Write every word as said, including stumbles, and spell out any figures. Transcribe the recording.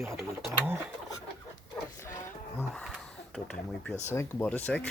Jadły to. O, tutaj mój piesek, Borysek.